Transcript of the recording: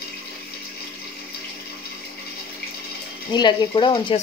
ఇలాగే కూడా.